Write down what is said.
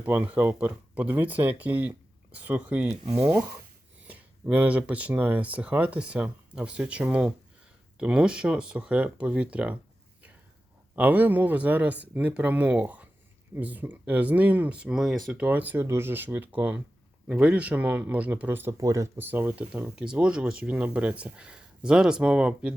Plant Helper. Подивіться, який сухий мох. Він вже починає сихатися. А все чому? Тому що сухе повітря. Але мова зараз не про мох. З ним ми ситуацію дуже швидко вирішимо. Можна просто поряд поставити там якийсь зволожувач, він набереться. Зараз мова піде.